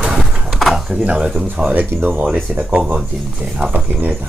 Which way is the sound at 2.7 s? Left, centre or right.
Right.